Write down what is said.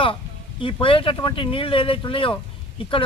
ఈ పోయేటటువంటి నీళ్లు ఏదైతే ఉన్నాయో ఇక్కడ.